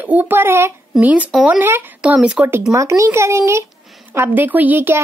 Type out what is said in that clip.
ऊपर है, means on है, तो हम इसको टिक मार्क नहीं करेंगे। अब देखो ये क्या।